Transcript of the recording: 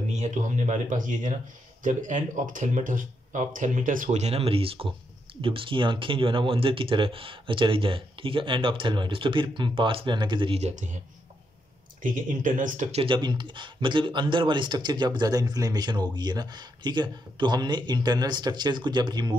है तो हमने हमारे पास ये है ना, जब एंड ऑप्थेल्मिटस हो जाए ना मरीज़ को, जब उसकी आंखें जो है ना वो अंदर की तरह चले जाएँ, ठीक है, एंड ऑप्थेल्माइटिस, तो फिर पार्स प्लाना के ज़रिए जाते हैं, ठीक है। इंटरनल स्ट्रक्चर जब मतलब अंदर वाले स्ट्रक्चर जब ज़्यादा इन्फ्लेमेशन हो गई है ना, ठीक है, तो हमने इंटरनल स्ट्रक्चर्स को जब रिमूव।